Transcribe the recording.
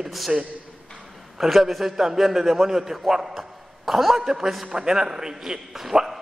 Porque a veces también el demonio te corta. ¿Cómo te puedes poner a reír?